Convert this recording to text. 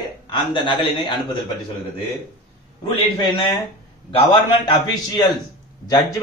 அந்த நகலினை அனுப்புதல் பற்றி சொல்கிறது. ரூல் 85 என்ன? Government officials judgment.